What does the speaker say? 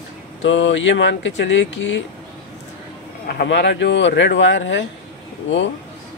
तो ये मान के चलिए कि हमारा जो रेड वायर है वो